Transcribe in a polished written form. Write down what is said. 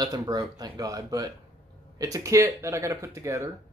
Nothing broke, thank God, but it's a kit that I got to put together.